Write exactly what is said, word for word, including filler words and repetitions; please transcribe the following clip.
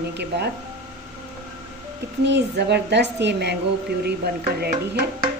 के बाद कितनी ज़बरदस्त ये मैंगो प्यूरी बनकर रेडी है।